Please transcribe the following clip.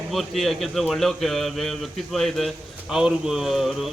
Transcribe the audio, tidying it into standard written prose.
ಮೂರ್ತಿ, ಯಾಕೆಂದರೆ ಒಳ್ಳೆ ವ್ಯಕ್ತಿತ್ವ ಇದೆ ಅವರು.